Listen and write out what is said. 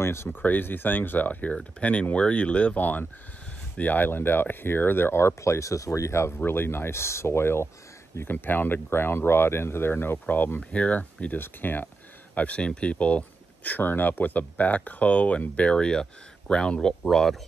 Doing some crazy things out here. Depending where you live on the island out here, there are places where you have really nice soil. You can pound a ground rod into there, no problem. Here, you just can't. I've seen people churn up with a backhoe and bury a ground rod.